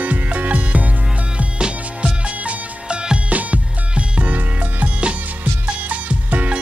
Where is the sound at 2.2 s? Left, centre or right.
Right.